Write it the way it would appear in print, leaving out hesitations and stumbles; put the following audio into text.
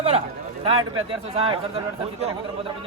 60 રૂપિયા, 1360, 67, 68, 70, 71, 72.